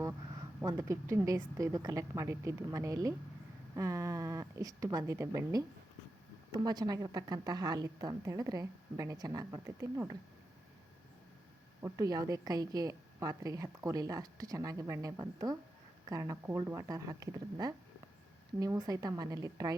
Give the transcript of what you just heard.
ಒಂದು 15 ಡೇಸ್ದು ಇದು ಕಲೆಕ್ಟ್ ಮಾಡಿಟ್ಟಿದ್ವಿ ಮನೆಯಲ್ಲಿ. ಇಷ್ಟು ಬಂದಿದೆ ಬೆಣ್ಣೆ. ತುಂಬ ಚೆನ್ನಾಗಿರ್ತಕ್ಕಂಥ ಹಾಲಿತ್ತು ಅಂತ ಹೇಳಿದ್ರೆ ಬೆಣ್ಣೆ ಚೆನ್ನಾಗಿ ಬರ್ತೈತಿ ನೋಡಿರಿ. ಒಟ್ಟು ಯಾವುದೇ ಕೈಗೆ ಪಾತ್ರೆಗೆ ಹತ್ಕೋಲಿಲ್ಲ, ಅಷ್ಟು ಚೆನ್ನಾಗಿ ಬೆಣ್ಣೆ ಬಂತು. ಕಾರಣ ಕೋಲ್ಡ್ ವಾಟರ್ ಹಾಕಿದ್ರಿಂದ. ನೀವು ಸಹಿತ ಮನೇಲಿ ಟ್ರೈ.